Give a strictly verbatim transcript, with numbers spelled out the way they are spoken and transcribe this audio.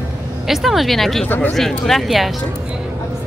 Estamos bien aquí. Sí, Estamos bien, sí. Gracias.